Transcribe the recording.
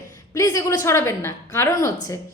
Please এগুলো ছড়াবেন না। কারণ হচ্ছে